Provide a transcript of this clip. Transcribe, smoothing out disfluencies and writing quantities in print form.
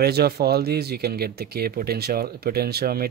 Average of all these, you can get the K potentiometer.